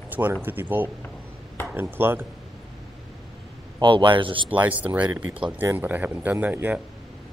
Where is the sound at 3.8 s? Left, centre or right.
Right.